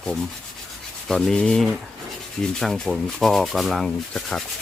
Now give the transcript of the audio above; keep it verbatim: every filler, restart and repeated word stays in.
ผม ตอนนี้ ทีมช่างผมก็กำลังจะขัด